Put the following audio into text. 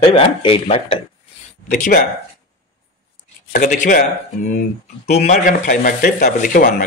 Type and 8 mark type ଦେଖିବା। ଆଗ ଦେଖିବା 2 mark and 5 mark type, ତାପରେ ଦେଖିବା 1 ମାର୍କ।